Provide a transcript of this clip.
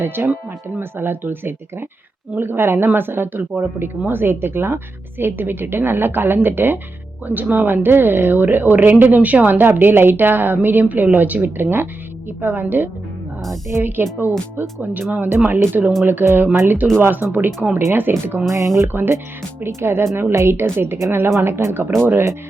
அரைச்ச மட்டன் மசாலா தூள் சேர்த்துக்கிறேன். உங்களுக்கு வேறு எந்த மசாலா தூள் போட பிடிக்குமோ சேர்த்துக்கலாம். சேர்த்து விட்டுட்டு நல்லா கலந்துட்டு கொஞ்சமாக வந்து ஒரு 2 நிமிஷம் வந்து அப்படியே லைட்டாக மீடியம் ஃப்ளேமில் வச்சு விட்டுருங்க. இப்போ வந்து தேவைக்கேற்ப உப்பு, கொஞ்சமாக வந்து மல்லித்தூள். உங்களுக்கு மல்லித்தூள் வாசம் பிடிக்கும் அப்படின்னா சேர்த்துக்கோங்க. எங்களுக்கு வந்து பிடிக்காது, அதனால லைட்டாக சேர்த்துக்கிறேன். நல்லா வணக்கினதுக்கப்புறம் ஒரு